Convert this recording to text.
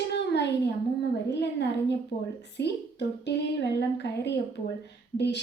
ഭക്ഷണവുമായി ഇനി അമ്മൂമ്മ വരില്ലെന്നറിഞ്ഞപ്പോൾ. സി. തൊട്ടിലിൽ വെള്ളം കയറിയപ്പോൾ. ഡി.